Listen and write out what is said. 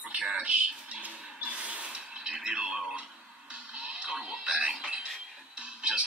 For cash? Do you need a loan? Go to a bank. Just